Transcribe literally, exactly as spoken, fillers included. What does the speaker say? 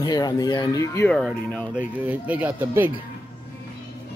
Here on the end, you, you already know, they, they got the big